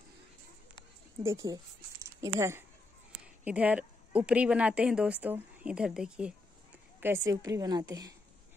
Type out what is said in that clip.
देखिए इधर इधर ऊपरी बनाते हैं दोस्तों, इधर देखिए कैसे ऊपरी बनाते हैं।